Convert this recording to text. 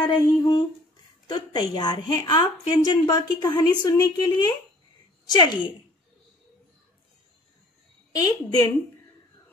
रही हूँ। तो तैयार हैं आप व्यंजन ब की कहानी सुनने के लिए? चलिए। एक दिन।